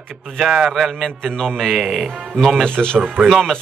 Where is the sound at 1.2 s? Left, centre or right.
Centre.